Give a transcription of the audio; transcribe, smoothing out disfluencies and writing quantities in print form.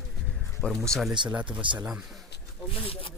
और मूसा अलैहिस्सलाम।